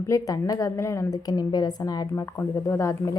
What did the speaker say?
Complete ತಣ್ಣಗಾದಮೇಲೆ ನಾನು ಅದಕ್ಕೆ ನಿಂಬೆ ರಸನ ಆ್ಯಡ್ ಮಾಡ್ಕೊಂಡಿರೋದು. ಅದಾದಮೇಲೆ.